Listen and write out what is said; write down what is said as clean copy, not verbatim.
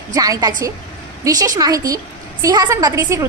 જાણીતા છે. વિશેષ માહિતી: સિંહાસન બત્રીસી.